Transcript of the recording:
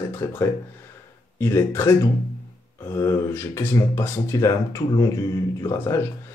Très très près. Il est très doux. J'ai quasiment pas senti la lame tout le long du rasage.